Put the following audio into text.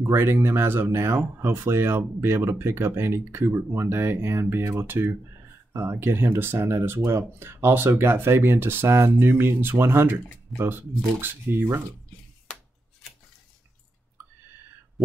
Grading them as of now. Hopefully I'll be able to pick up Andy Kubert one day and be able to get him to sign that as well. Also got Fabian to sign New Mutants 100, both books he wrote.